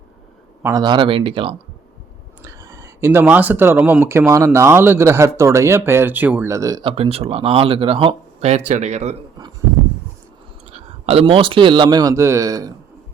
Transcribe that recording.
மனதார வேண்டிக்கலாம். இந்த மாதத்தில் ரொம்ப முக்கியமான 4 கிரகத்தோடைய பெயர்ச்சி உள்ளது அப்படின்னு சொல்லலாம். 4 கிரகம் பெயர்ச்சி அடைகிறது. அது மோஸ்ட்லி எல்லாமே வந்து